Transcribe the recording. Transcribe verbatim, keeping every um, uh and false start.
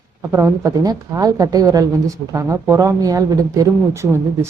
அப்புறம் வந்து பார்த்திங்கன்னா கால் கட்டை விரல் வந்து சொல்கிறாங்க. பொறாமையால் விடும் பெருமூச்சு வந்து.